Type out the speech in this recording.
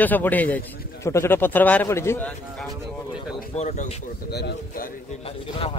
ସବୁଠି ହେଇଯାଇଛି, ଛୋଟ ଛୋଟ ପଥର ବାହାରେ ପଡ଼ିଛି।